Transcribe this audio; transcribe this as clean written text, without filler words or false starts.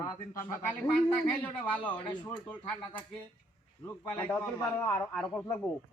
সকালে পান্তা খাইলে ওটা ভালো, ওটা শরীর টোল ঠান্ডা থাকে, রোগ বালাই কম হয়। আরো খরচ লাগবো।